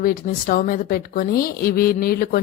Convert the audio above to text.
వీటిని స్టవ్ మీద పెట్టుకొని ఇవి నీళ్లు.